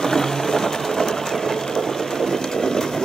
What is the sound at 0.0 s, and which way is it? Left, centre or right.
Sewing machine, centre.